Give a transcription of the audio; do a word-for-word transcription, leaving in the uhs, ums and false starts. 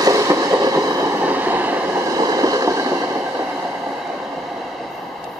(no speech)